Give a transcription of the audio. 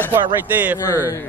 Part right there for her.